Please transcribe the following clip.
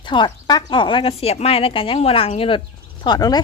ถอดปลั๊กออกแล้วก็เสียบไม้แล้วก็ยังบ่ดังอยู่เลยถอดออกเลย